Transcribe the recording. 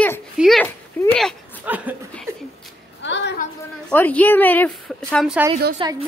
और ये मेरे सामसानी दोस्त आज।